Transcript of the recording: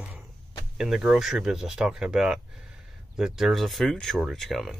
In the grocery business talking about that there's a food shortage coming.